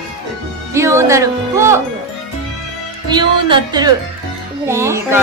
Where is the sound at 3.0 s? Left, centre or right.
Centre.